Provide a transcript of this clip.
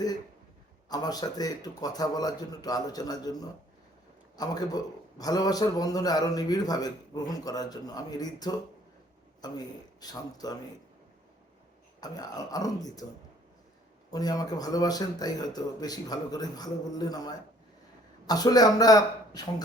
আমার সাথে একটু কথা বলার জন্য, একটু আলোচনার জন্য, আমাকে ভালোবাসার বন্ধনে আরও নিবিড়ভাবে গ্রহণ করার জন্য আমি ঋদ্ধ, আমি শান্ত, আমি আমি আনন্দিত। উনি আমাকে ভালোবাসেন, তাই হয়তো বেশি ভালো করে ভালো বললেন আমায়। আসলে আমরা সংখ্যা।